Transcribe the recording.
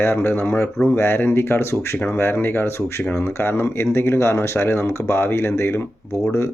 പറയാറുണ്ട്, നമ്മളെപ്പോഴും warranty card സൂക്ഷിക്കണം, വാറൻറ്റി കാർഡ് സൂക്ഷിക്കണമെന്ന്. കാരണം എന്തെങ്കിലും കാരണവശാൽ നമുക്ക് ഭാവിയിൽ എന്തെങ്കിലും ബോർഡ്